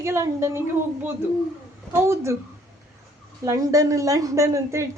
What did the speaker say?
ಲಂಡನ್ನಿಗೆ ಹೋಗ್ಬೋದು. ಹೌದು, London London ಅಂತ ಹೇಳ್ತಾರೆ.